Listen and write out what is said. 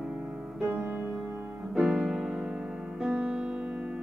(no speech)